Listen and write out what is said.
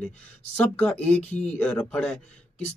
सबका एक ही रफड़ है। किस।